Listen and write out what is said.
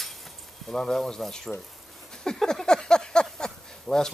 Well, no, that one's not straight. Last.